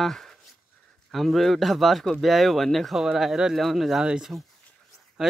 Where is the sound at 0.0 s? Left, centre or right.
Centre.